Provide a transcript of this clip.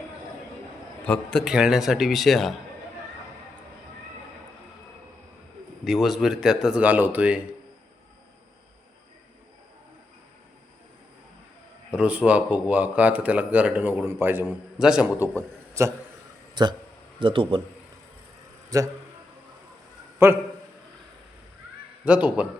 फक्त खेळण्यासाठी विषय हा. दिवसभर त्यातच घालवतोय. रुसवा फुगवा का आता त्याला गार्डन उघडून पाहिजे मग. जा शंभू तू पण जा, जा जा तू पण जा, पळ जा तू पण.